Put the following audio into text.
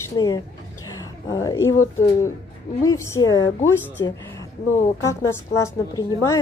И вот мы все гости, но как нас классно принимают.